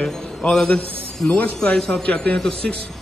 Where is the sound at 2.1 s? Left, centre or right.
Left.